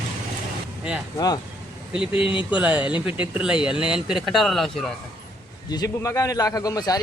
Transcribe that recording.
હે. હા. પેલી પેલી નિકોલ આવે, એની ફેર ટ્રેક્ટર લઈ અને એની ફેર ખટારો લાવશે હતા. જેસીબી મગાવે ને એટલે આખા ગામમાં સારી.